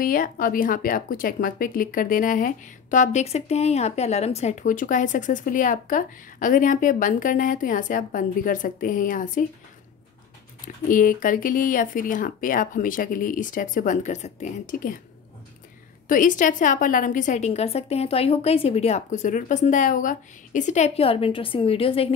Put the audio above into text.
है। अब यहाँ पे आपको चेक मार्क पे क्लिक कर देना है। तो आप देख सकते हैं यहाँ पे अलार्म सेट हो चुका है सक्सेसफुली आपका। अगर यहाँ पे बंद करना है तो यहाँ से आप बंद भी कर सकते हैं, यहाँ से ये कल के लिए या फिर यहाँ पे आप हमेशा के लिए इस टाइप से बंद कर सकते हैं, ठीक है। तो इस टाइप से आप अलार्म की सेटिंग कर सकते हैं। तो I hope guys ये वीडियो आपको ज़रूर पसंद आया होगा। इसी टाइप की और भी इंटरेस्टिंग वीडियोस देखने।